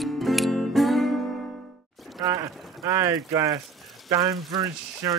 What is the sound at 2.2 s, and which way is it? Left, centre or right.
Speech, centre.